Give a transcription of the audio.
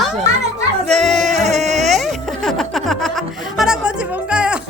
네. 할아버지 뭔가요?